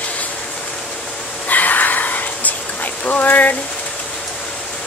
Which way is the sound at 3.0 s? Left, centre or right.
Left.